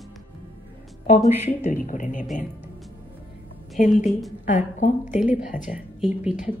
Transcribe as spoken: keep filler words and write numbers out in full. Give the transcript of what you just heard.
অবশ্যই তৈরি করে নেবেন। হেলদি আর কম তেলে ভাজা এই পিঠা।